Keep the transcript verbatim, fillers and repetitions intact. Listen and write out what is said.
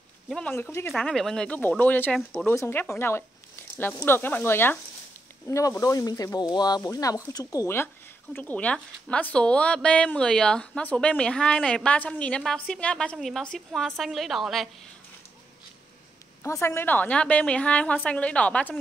Nếu mà mọi người không thích cái dáng này thì mọi người cứ bổ đôi ra cho em, bổ đôi xong ghép vào nhau ấy là cũng được nhé mọi người nhá. Nhưng mà bổ đôi thì mình phải bổ bổ thế nào mà không trúng củ nhá, không trúng củ nhá. Mã số B mười, mã số B mười hai này ba trăm nghìn em bao ship nhá, ba trăm nghìn bao ship, hoa xanh lưỡi đỏ này. Hoa xanh lưỡi đỏ nhá, B mười hai hoa xanh lưỡi đỏ ba trăm.